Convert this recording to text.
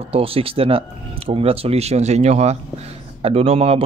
426 na. Congratulations sa inyo ha. I don't know mga boss.